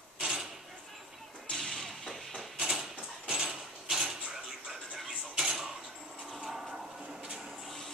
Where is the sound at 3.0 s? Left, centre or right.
Right.